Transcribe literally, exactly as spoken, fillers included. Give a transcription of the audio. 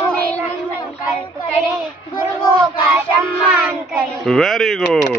हम संकल्प करें, गुरुओं का सम्मान करें। Very good.